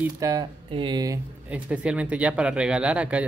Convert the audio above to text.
Especialmente ya para regalar. Acá